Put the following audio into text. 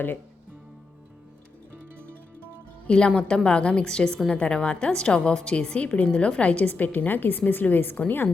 ఇలా మొత్తం బాగా మిక్స్ చేసుకున్న తర్వాత స్టవ్ ఆఫ్ చేసి ఇప్పుడు ఇందులో ఫ్రై చేసి పెట్టిన కిస్మిస్లు వేసుకొని.